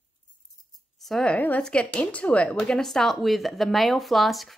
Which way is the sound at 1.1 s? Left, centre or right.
Centre.